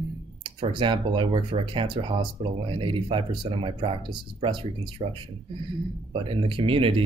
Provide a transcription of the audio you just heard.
For example, I work for a cancer hospital and 85% of my practice is breast reconstruction. But in the community,